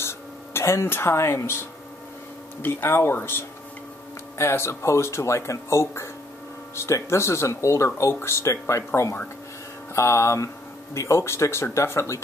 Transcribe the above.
10 times the hours as opposed to like an oak stick. This is an older oak stick by ProMark. The oak sticks are definitely